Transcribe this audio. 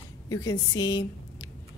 You can see.